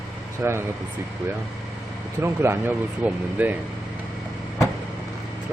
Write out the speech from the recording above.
차량을 볼 수 있고요. 트렁크를 안 열어볼 수가 없는데.